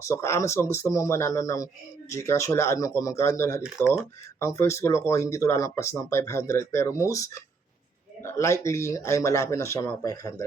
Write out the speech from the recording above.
So kaamats, kung gusto mo manalo ng GCash, hulaan mo kung magkano lahat ito. Ang first clue ko, hindi ito lalampas ng 500, pero most likely ay malapit na siya mga 500.